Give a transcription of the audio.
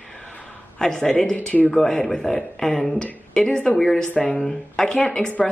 I decided to go ahead with it, and it is the weirdest thing. I can't express